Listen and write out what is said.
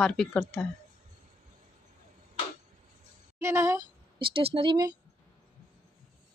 Harpic करता है। लेना है स्टेशनरी में।